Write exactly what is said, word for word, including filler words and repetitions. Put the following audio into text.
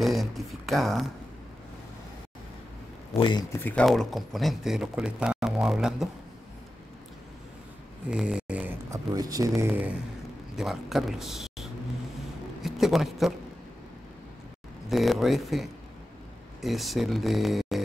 Identificada o identificado los componentes de los cuales estábamos hablando, eh, aproveché de, de marcarlos. Este conector de R F es el de